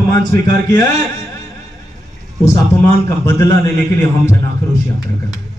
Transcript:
अपमान स्वीकार किया है, उस अपमान का बदला लेने के लिए हम जन आक्रोश यात्रा कर रहे हैं।